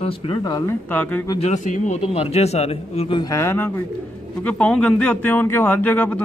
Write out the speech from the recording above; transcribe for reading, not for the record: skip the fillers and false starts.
Spirit डाल लें ताकि कोई जरासीम हो तो मर जाए सारे, अगर कोई है ना कोई, क्योंकि पाँव गंदे होते हैं उनके हर जगह पे।